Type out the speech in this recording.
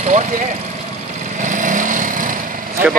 Torch है। इसके।